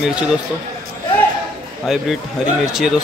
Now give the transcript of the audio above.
मिर्ची दोस्तों, हाइब्रिड हरी मिर्ची है दोस्तों।